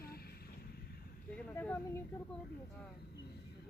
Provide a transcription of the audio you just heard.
দেখো, আমি নিউট্রাল করে দিয়েছি।